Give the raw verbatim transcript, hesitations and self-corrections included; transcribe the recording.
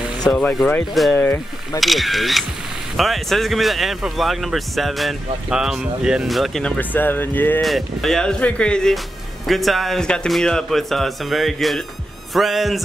So like right there. It might be a case. All right, so this is gonna be the end for vlog number seven. Lucky um, number seven. Yeah, lucky number seven, yeah. Yeah, it was pretty crazy. Good times, got to meet up with uh, some very good friends.